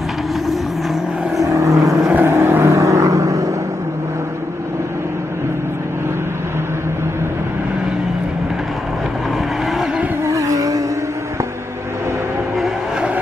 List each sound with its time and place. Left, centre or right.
1.4 s vehicle: right
2.1 s vehicle: right
2.6 s vehicle: right
10.2 s vehicle: right